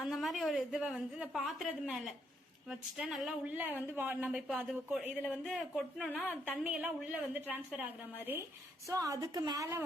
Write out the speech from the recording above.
அந்த மாதிரி ஒரு இதுவை வந்து இந்த பாத்திரத்து மேல வச்சுட்டேன். நல்லா உள்ள வந்து நம்ம இப்போ அது இதுல வந்து கொட்டணும்னா தண்ணி எல்லாம் உள்ள வந்து டிரான்ஸ்ஃபர் ஆகுற மாதிரி. ஸோ அதுக்கு மேல.